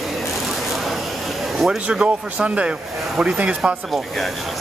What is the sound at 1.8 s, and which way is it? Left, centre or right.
A man's voice, centre.